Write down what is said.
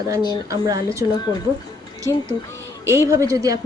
নিয়ে আমরা আলোচনা করব। কিন্তু এইভাবে যদি আপনি